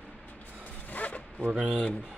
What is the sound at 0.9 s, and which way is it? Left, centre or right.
Zipper, left.